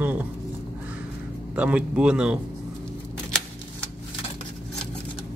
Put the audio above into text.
Não tá muito boa não.